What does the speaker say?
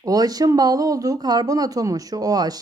OH'ın bağlı olduğu karbon atomu şu OH.